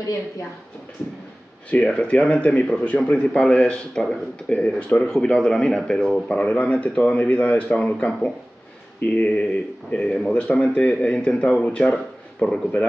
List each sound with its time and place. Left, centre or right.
1.7 s speech: centre